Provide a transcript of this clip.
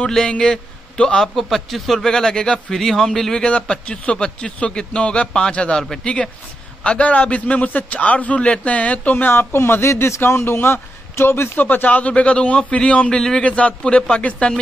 लेंगे तो आपको 2500 रुपये का लगेगा free home delivery के साथ। 2500 2500 कितना होगा, 5000 रुपये, ठीक है। अगर आप इसमें मुझसे 4 सूट लेते हैं तो मैं आपको मज़ीद डिस्काउंट दूंगा, 2450 रुपये का दूंगा free home delivery के साथ पूरे पाकिस्तान में।